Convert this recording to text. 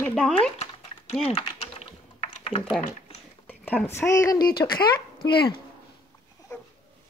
Mẹ đói nha. Thỉnh thoảng say con đi chỗ khác nha.